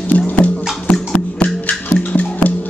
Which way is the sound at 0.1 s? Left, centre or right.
Left.